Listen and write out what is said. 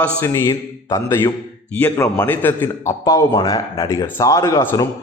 சுஹாசினியின் தந்தையும் இயக்குனர் மணிரத்னத்தின் அப்பாவுமான நடிகர் சாருஹாசனும்.